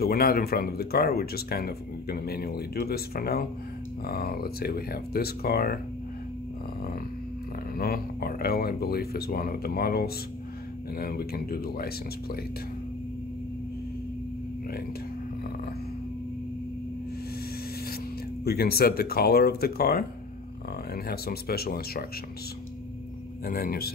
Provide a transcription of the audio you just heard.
So we're not in front of the car, we're just kind of going to manually do this for now. Let's say we have this car, I don't know, RL I believe is one of the models, and then we can do the license plate, right? We can set the color of the car and have some special instructions. And then you